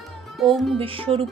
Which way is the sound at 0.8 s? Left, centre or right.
Centre.